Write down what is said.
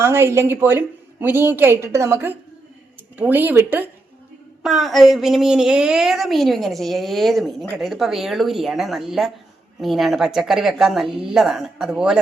മാങ്ങ ഇല്ലെങ്കിൽ പോലും മുരിങ്ങയ്ക്ക ഇട്ടിട്ട് നമുക്ക് പുളി വിട്ട് പിന്നെ മീൻ, ഏത് മീനും ഇങ്ങനെ ചെയ്യാം, ഏത് മീനും കേട്ടോ. ഇതിപ്പോൾ വേളൂരിയാണ്, നല്ല മീനാണ്, പച്ചക്കറി വെക്കാൻ നല്ലതാണ്. അതുപോലെ.